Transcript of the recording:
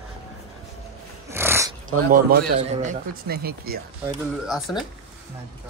মই ট্ৰাই কৰোঁ এটা। कुछ नहीं किया। এইটো আছেনে? নাই।